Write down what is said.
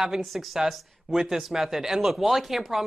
Having success with this method. And look, while I can't promise